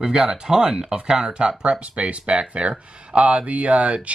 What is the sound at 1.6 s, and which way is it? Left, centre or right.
Speech, right.